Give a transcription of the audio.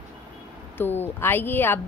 तो आइए आप।